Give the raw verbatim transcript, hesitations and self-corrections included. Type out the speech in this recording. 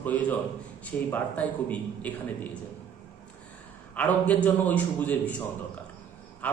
প্রয়োজন, সেই বার্তাই কবি এখানে দিয়েছেন। আরোগ্যের জন্য ওই সবুজের ভীষণ দরকার।